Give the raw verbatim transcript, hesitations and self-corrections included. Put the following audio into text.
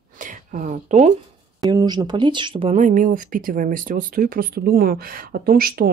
то ее нужно полить, чтобы она имела впитываемость. Вот стою, просто думаю о том, что